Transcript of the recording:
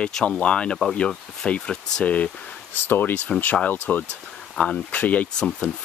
Online about your favourite stories from childhood and create something.